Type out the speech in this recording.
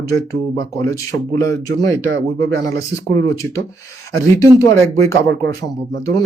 পর্যায় 2 বা কলেজ সবগুলোর জন্য এটা ওইভাবে অ্যানালাইসিস করে রচিত। আর রিটেন তো আর এক বই কভার করা সম্ভব না। ধরুন।